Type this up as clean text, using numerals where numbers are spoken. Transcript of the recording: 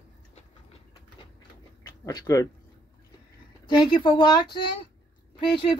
That's good. Thank you for watching. Please leave